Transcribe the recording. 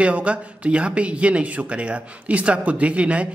होगा तो यहाँ पे ये नहीं शो करेगा। तो इस तरह आपको देख लेना है।